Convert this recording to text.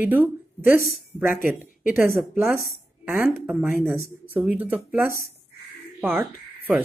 We do this bracket. It has a plus and a minus. So we do the plus part first.